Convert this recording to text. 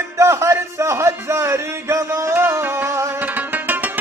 د هر ساعت زاریږمه.